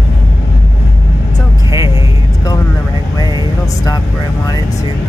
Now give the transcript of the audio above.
It's okay. It's going the right way. It'll stop where I want it to.